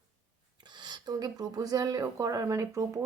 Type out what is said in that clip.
তোমাকে প্রপোজাল করার মানে।